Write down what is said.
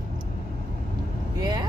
Yeah.